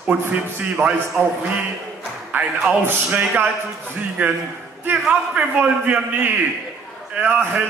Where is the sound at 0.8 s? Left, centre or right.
Right.